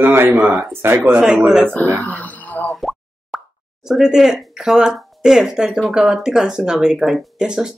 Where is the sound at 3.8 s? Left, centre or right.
Centre.